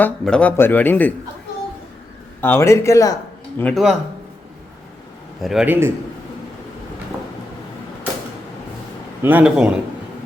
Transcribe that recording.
ഇവിടെ വാ, പരിപാടി ഉണ്ട്. അവിടെ ഇരിക്കല്ല, ഇങ്ങോട്ട് വാ, പരിപാടി ഉണ്ട്. എന്നാ എന്റെ ഫോണ്.